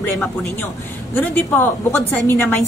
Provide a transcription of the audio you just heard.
Problema po ninyo. Ganun din po, bukod sa minamine.